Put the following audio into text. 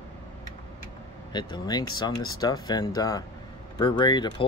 Hit the links on this stuff, and we're ready to pull.